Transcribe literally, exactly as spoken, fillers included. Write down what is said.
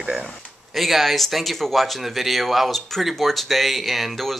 Hey guys, thank you for watching the video. I was pretty bored today and there was